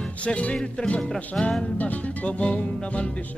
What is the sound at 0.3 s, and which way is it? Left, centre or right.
Music, left.